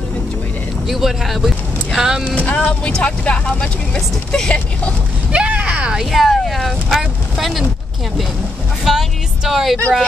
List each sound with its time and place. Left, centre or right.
0.8 s speech: centre
2.3 s speech: left
5.3 s a sound: centre
5.9 s speech: centre
8.8 s speech: centre